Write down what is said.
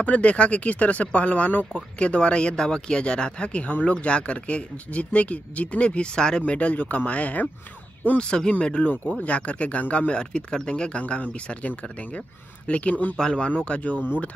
आपने देखा कि किस तरह से पहलवानों के द्वारा यह दावा किया जा रहा था कि हम लोग जा करके जितने भी सारे मेडल जो कमाए हैं उन सभी मेडलों को जा करके गंगा में अर्पित कर देंगे, गंगा में विसर्जन कर देंगे। लेकिन उन पहलवानों का जो मूड था।